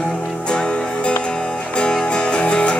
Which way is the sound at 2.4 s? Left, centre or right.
Left.